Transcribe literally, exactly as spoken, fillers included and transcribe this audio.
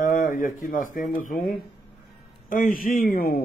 E aqui nós temos um anjinho.